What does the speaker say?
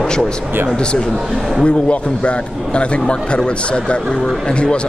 Choice, decision. We were welcomed back, and I think Mark Pedowitz said that we were, and he wasn't